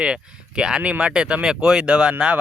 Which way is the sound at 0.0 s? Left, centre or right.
Centre.